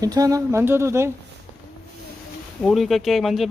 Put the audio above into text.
괜찮아, 만져도 돼. 오리 깨깨 만져봐.